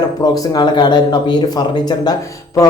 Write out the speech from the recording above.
പ്രോക്സും കാണാൻ ആഡായിട്ടുണ്ട്. അപ്പോൾ ഈ ഒരു ഫർണിച്ചറിന്റെ.